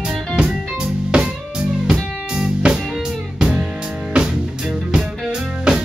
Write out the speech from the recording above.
(no speech)